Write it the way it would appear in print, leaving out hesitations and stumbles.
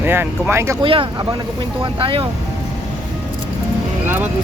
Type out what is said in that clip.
Ayan, kumain ka kuya habang nagkukwentuhan tayo. Salamat.